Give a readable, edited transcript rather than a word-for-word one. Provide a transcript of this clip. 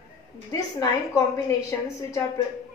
These 9 combinations which are